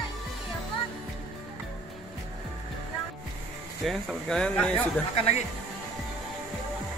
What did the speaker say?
Oke, sahabat kalian, ini sudah makan lagi.